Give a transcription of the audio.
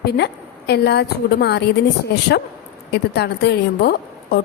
പിന്നെ എല്ലാ ചൂട് മാറിയതിന് ശേഷം ഇത് തണുത്ത് കഴിയുമ്പോൾ